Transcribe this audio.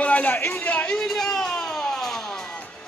Numarayla İlya.